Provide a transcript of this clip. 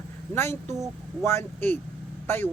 9218 Taiwan.